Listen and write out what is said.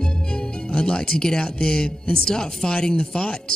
I'd like to get out there and start fighting the fight.